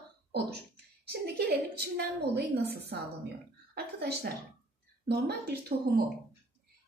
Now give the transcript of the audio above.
Olur. Şimdi gelelim çimlenme olayı nasıl sağlanıyor? Arkadaşlar, normal bir tohumu